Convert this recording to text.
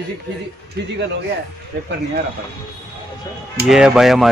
Physical हो गया, paper नहीं आ रहा पर। ये है भाई हमारे।